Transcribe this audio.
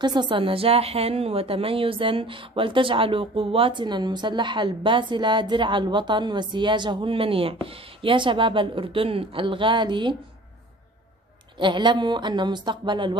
قصص نجاح وتميز، ولتجعلوا قواتنا المسلحة الباسلة درع الوطن وسياجه المنيع. يا شباب الأردن الغالي، اعلموا أن مستقبل.